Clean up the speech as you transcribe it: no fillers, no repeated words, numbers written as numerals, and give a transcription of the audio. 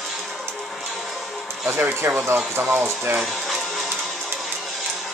I just gotta be careful though, because I'm almost dead.